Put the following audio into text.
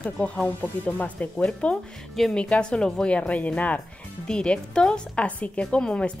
Que coja un poquito más de cuerpo. Yo en mi caso los voy a rellenar directos, así que como me